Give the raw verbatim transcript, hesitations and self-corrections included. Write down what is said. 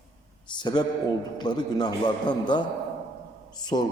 Sebep oldukları günahlardan da sorgu.